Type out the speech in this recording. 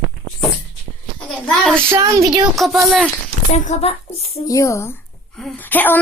Hadi ver. Abi şu an video kapalı. Sen kapatmışsın. Yo. He.